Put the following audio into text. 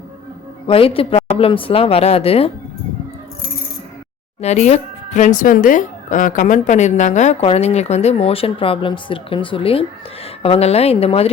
வயிற்று ப்ராப்ளம்ஸ்லாம் வராது. நிறைய ஃப்ரெண்ட்ஸ் வந்து கமெண்ட் பண்ணியிருந்தாங்க, குழந்தைங்களுக்கு வந்து மோஷன் ப்ராப்ளம்ஸ் இருக்குதுன்னு சொல்லி. அவங்கெல்லாம் இந்த மாதிரி.